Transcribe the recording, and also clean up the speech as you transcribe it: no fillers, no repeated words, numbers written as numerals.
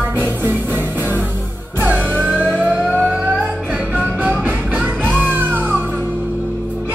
I need to take a moment alone.